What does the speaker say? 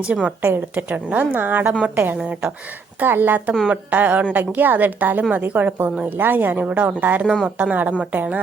5 മുട്ട എടുത്തിട്ടുണ്ട്. നാടൻ മുട്ടയാണ് കേട്ടോ. നമുക്ക് അല്ലാത്ത മുട്ട ഉണ്ടെങ്കിൽ അതെടുത്താലും മതി, കുഴപ്പമൊന്നുമില്ല. ഞാനിവിടെ ഉണ്ടായിരുന്ന മുട്ട നാടൻ മുട്ടയാണ്.